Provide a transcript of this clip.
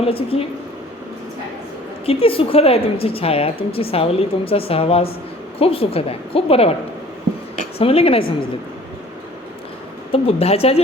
बोलायचे की किती सुखद आहे तुमची छाया, तुमची सावली, तुमचा सहवास खूप सुखद आहे, खूप बरं वाटतं. समजले की नाही समजले? तर बुद्धाच्या जे